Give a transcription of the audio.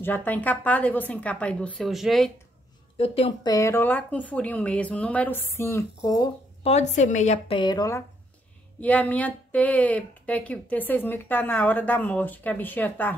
Já tá encapada, e você encapa aí do seu jeito. Eu tenho pérola com furinho mesmo, número 5. Pode ser meia pérola. E a minha T6000 que tá na hora da morte, que a bichinha tá